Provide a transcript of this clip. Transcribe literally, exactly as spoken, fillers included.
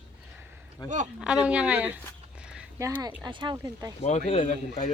เอาลงยังไงอะเดี๋ยวให้อาเช่าขึ้นไป บอกที่เลยนะขึ้นไป。